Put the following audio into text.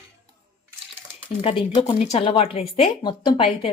ఇంకా దీంట్లో కొన్ని చల్ల వాటర్ వేస్తే మొత్తం పైకి.